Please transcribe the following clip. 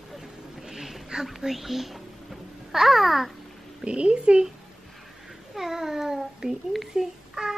Be easy. Be easy.